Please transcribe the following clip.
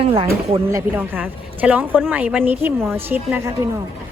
หลังขนแหละพี่น้องคะฉลองขนใหม่วันนี้ที่หมอชิดนะคะ พี่น้อง